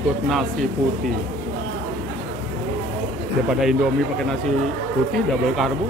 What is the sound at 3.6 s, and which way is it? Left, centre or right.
Speech, centre.